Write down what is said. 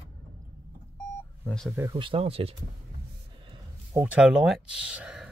That's the vehicle started. Auto lights.